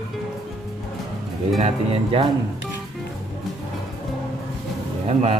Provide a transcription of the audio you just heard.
Lagay natin yan dyan. Yan mga